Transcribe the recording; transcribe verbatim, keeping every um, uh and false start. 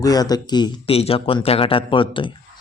बघूया आता की तेजा कोणत्या गटात पळतोय.